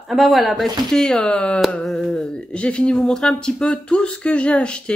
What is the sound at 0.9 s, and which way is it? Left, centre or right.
Speech, centre.